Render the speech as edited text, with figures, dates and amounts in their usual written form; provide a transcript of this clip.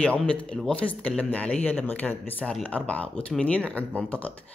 عملة الوفز تكلمنا عليها لما كانت بسعر 84 عند منطقة.